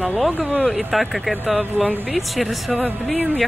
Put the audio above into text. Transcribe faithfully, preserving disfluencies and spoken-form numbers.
Налоговую, и так как это в Лонг-Бич, я решила, блин, я